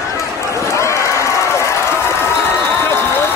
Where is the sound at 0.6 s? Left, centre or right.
Left.